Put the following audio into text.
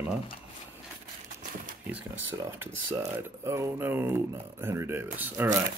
Up. He's going to sit off to the side. Oh, no, not Henry Davis. All right.